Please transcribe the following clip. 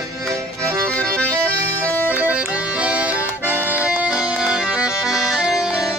(no speech)